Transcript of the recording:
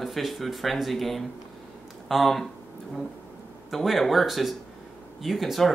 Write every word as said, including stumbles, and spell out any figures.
The Fish Food Frenzy game. Um, the way it works is you can sort of